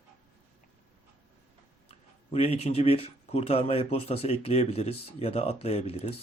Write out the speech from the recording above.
Buraya ikinci bir kurtarma e-postası ekleyebiliriz ya da atlayabiliriz.